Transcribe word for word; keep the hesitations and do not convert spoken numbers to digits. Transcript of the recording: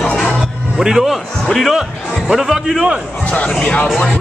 What are you doing? What are you doing? What the fuck are you doing? I'm trying to be out on.